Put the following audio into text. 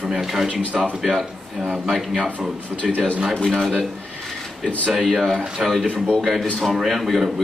From our coaching staff about making up for 2008. We know that it's a totally different ball game this time around. We got